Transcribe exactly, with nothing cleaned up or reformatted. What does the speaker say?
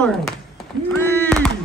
Three.